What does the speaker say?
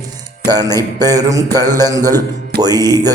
கனைப்பெரும் களங்கள் பொய்கை.